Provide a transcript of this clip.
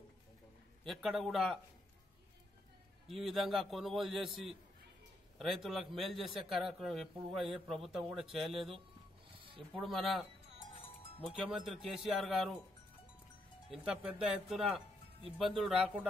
ఎక్కడ కూడా ఈ విధంగా కొనుగోలు చేసి రైతులకు మేలు చేసే కార్యక్రమం ఎప్పుడు కూడా ఏ ప్రభుత్వం కూడా చేయలేదు. ఇప్పుడు మన ముఖ్యమంత్రి కేసీఆర్ గారు ఇంత పెద్ద ఎత్తున ఇబ్బందులు రాకుండా.